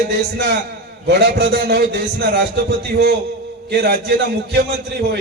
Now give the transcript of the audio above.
દેશના વડાપ્રધાન હોય, દેશના રાષ્ટ્રપતિ હો કે રાજ્યના મુખ્યમંત્રી હોય.